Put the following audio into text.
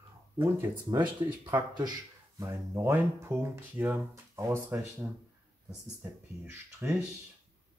Und jetzt möchte ich praktisch meinen neuen Punkt hier ausrechnen. Das ist der P'.